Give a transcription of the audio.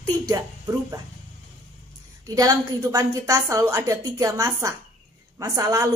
Tidak berubah. Di dalam kehidupan kita selalu ada tiga masa. Masa lalu,